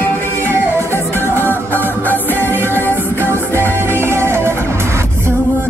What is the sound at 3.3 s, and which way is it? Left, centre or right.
Music, right.